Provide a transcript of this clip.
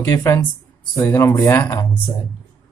Okay friends, so இது நம்முடைய answer.